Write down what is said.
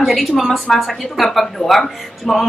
Jadi cuma masaknya itu gampang doang, cuma.